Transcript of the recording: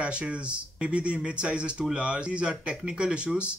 Crashes, maybe the image size is too large. These are technical issues.